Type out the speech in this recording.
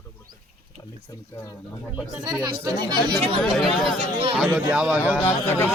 ಅಲ್ಲಿ ತನಕ ನಮ್ಮ ಪರಿಸ್ಥಿತಿ ಏನು ಸರ್? ಆಗೋದು ಯಾವಾಗ?